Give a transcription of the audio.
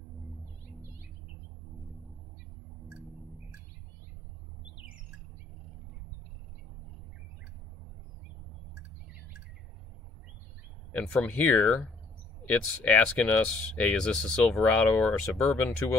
And from here, it's asking us, hey, is this a Silverado or a Suburban two-wheel